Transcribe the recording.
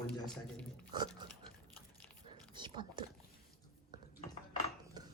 뭔지 잘 싸겠네. 2번 등.